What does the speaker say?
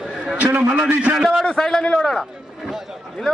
చలో మళ్ళా తీసేయాలి. నిలబడు, సైడ్లో నిలబడు.